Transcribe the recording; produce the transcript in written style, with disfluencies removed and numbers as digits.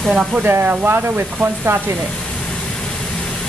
Then I put the water with cornstarch in it.